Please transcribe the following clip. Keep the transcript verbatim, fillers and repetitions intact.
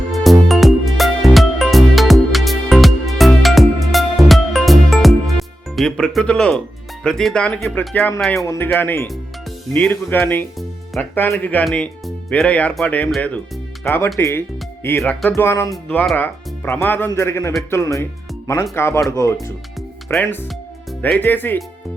ఈ ప్రకృతిలో ప్రతిదానికి ప్రత్యామ్నాయం ఉంది కానీ నీరుకు కానీ రక్తానికి కానీ వేరే ఏర్పాటు ఏం లేదు. కాబట్టి ఈ రక్తదానం ద్వారా ప్రమాదం జరిగిన వ్యక్తులని మనం కాపాడుకోవచ్చు. ఫ్రెండ్స్, దయచేసి.